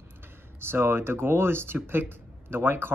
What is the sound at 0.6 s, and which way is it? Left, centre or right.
Speech, right.